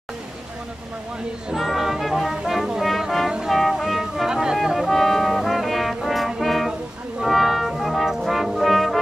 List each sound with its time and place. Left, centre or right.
1.6 s music: centre
2.4 s brass instrument: centre
3.4 s music: centre
4.3 s music: centre
4.8 s brass instrument: centre
6.4 s music: centre
7.2 s brass instrument: centre